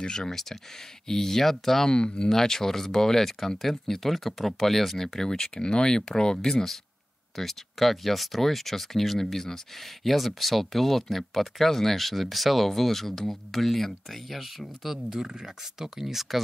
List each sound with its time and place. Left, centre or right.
0.0 s speech: left
0.3 s speech: centre
1.9 s speech: left
2.2 s speech: centre